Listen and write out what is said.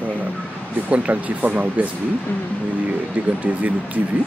Di kontaan ci format bu bees bi, muy diggante Zénith TV.